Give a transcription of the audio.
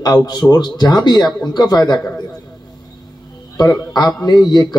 Outsource जहां भी आप उनका फायदा कर देते, पर आपने ये।